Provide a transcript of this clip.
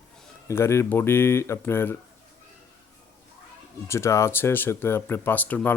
গাড়ির বডি আপনার যেটা আছে সেটা আপনি 5 টন মাল।